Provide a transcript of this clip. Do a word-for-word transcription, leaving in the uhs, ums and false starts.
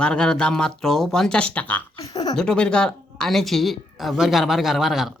বার্গারের দাম মাত্র পঞ্চাশ টাকা। দুটো বার্গার আনেছি, burger burger burger.